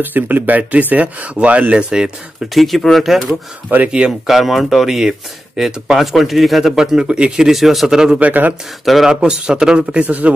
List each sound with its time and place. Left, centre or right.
0.0 s speech: right; by 2.1 s centre
2.5 s speech: centre
3.7 s speech: right
4.3 s speech: centre
7.4 s speech: centre
8.2 s speech: right
8.8 s speech: centre
10.0 s speech: right